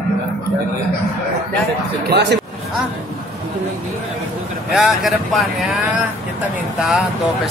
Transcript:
Makasih. Ya, ke depannya kita minta untuk.